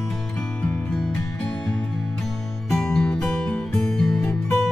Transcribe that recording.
(no speech)